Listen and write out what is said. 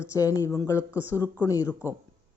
சேன் இவங்களுக்கு சுருக்குன்னு இருக்கும்.